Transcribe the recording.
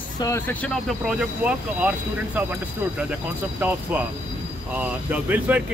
Section of the project work, our students have understood the concept of the welfare.